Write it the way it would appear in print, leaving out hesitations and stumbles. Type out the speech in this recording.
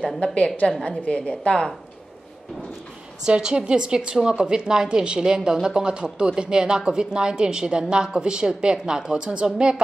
Danna pek tan ani ve leh ta. Serchhip District chhunga COVID-19 hrileng dona kawnga thawktute hnena COVID-19 hridanna Covishield pek hna thawh chhunzawm mek.